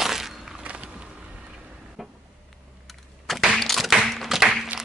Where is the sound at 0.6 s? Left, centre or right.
Right.